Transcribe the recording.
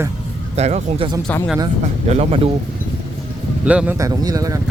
แต่ก็คงจะซ้ำๆกันนะอ่ะเดี๋ยวเรามาดู เริ่มตั้งแต่ตรงนี้เลยแล้วกัน